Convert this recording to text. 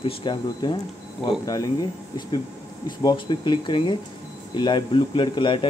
Prescribe होते हैं वो आप डालेंगे। इस बॉक्स पे क्लिक करेंगे, ये light blue colour का लाइट।